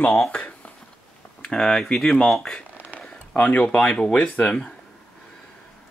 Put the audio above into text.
Mark, if you do mark on your Bible with them,